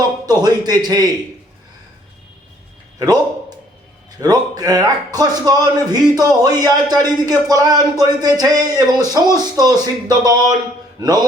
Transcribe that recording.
হইতেছে। রাক্ষসগণ ভীত হইয়া চারিদিকে পলায়ন করিতেছে এবং সমস্ত সিদ্ধগণ নম।